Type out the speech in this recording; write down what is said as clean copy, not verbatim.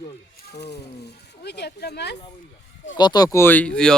কত কই জিয়ল।